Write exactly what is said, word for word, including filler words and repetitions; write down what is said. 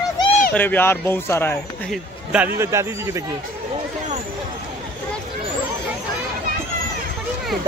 अरे यार बहुत सारा है। दादी दादी जी की देखिए।